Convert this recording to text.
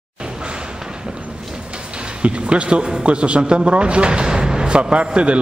Quindi questo Sant'Ambrogio fa parte